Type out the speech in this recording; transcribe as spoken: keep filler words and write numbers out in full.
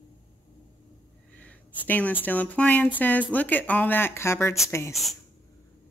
Stainless steel appliances. Look at all that cupboard space.